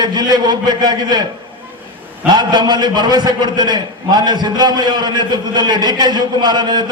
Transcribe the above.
ಜಿಲ್ಲೆಗೆ ಹೋಗ್ಬೇಕಾಗಿದೆ. ನಾನು ತಮ್ಮಲ್ಲಿ ಭರವಸೆ ಕೊಡ್ತೇನೆ, ಮಾನ್ಯ ಸಿದ್ದರಾಮಯ್ಯ ಅವರ ನೇತೃತ್ವದಲ್ಲಿ, ಡಿಕೆ ಶಿವಕುಮಾರ್.